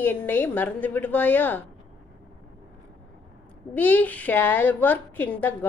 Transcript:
என்னை மறந்து விடுவாயா? We shall work in the